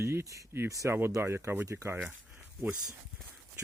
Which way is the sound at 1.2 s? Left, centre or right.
Right.